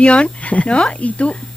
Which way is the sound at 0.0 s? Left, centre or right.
Left.